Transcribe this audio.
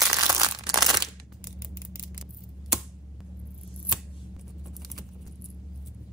(no speech)